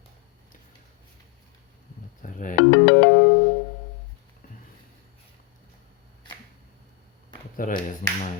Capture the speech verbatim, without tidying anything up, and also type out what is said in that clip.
Батарея. Батарея знімає.